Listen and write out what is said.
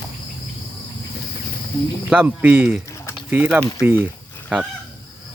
ลำปี ฝีลำปีครับ